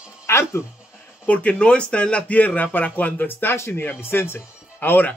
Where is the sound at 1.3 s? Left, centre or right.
Left.